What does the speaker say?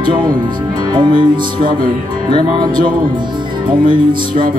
Joy's homemade strawberry, Grandma Joy's homemade strawberry.